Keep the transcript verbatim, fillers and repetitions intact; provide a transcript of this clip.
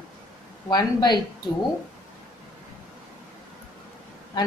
one by two.